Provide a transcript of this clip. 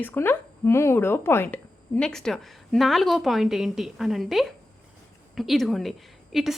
తీసుకున్న మూడో point. Next నాలుగో పాయింట్ ఏంటి అని అంటే ఇదిగోండి, ఇట్.